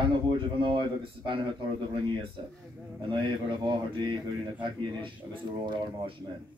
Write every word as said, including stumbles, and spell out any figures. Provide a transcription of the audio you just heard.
Beannaithe thú idir mhnáibh agus is beannaithe toradh do bhroinn Íosa. A Naomh Mhuire, a Mháthair Dé, guigh orainne peacaigh anois agus ar uair ár mbáis. Amen.